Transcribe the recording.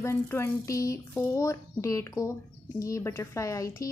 24 date को ये butterfly आई थी।